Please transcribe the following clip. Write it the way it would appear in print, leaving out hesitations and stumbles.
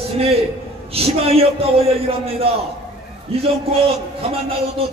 희망이 없다고 얘기를 합니다. 이 정권 가만 놔둬도.